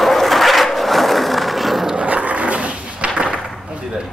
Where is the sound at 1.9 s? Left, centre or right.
Right.